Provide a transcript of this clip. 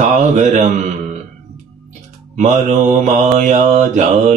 సాగరం మనోమాయాజాల.